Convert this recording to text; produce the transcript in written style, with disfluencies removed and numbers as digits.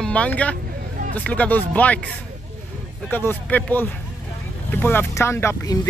Namanga. Just look at those bikes. Look at those people. People have turned up in